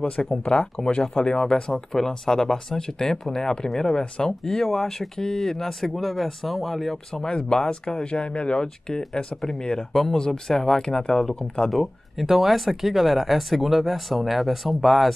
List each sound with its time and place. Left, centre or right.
0.0 s speech: centre
7.2 s speech: centre
11.7 s speech: centre